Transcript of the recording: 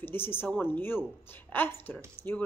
This is someone new. After you will.